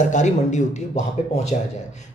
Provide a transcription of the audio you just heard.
सरकारी मंडी होती है वहाँ पे पहुँचाया जाए।